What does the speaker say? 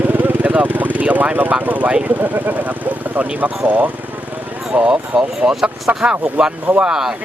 แล้วก็บางทีเอาไม้มาบังเอาไว้นะครับก็ตอนนี้มาขอ สัก5-6 วัน เพราะว่า